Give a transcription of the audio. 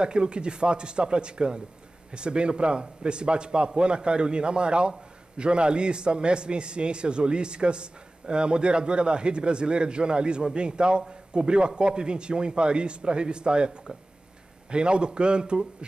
Aquilo que de fato está praticando. Recebendo para esse bate-papo Ana Carolina Amaral, jornalista, mestre em ciências holísticas, moderadora da Rede Brasileira de Jornalismo Ambiental, cobriu a COP21 em Paris para a revista Época. Reinaldo Canto,